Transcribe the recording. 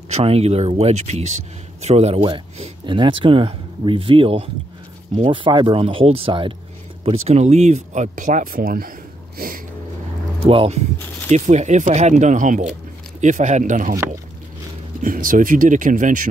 Triangular wedge piece, throw that away. And that's going to reveal more fiber on the hold side, but it's going to leave a platform. Well, if I hadn't done a Humboldt, So if you did a conventional